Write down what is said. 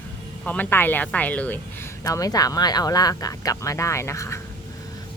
เพราะมันตายแล้วตายเลย เราไม่สามารถเอารากอากาศกลับมาได้นะคะ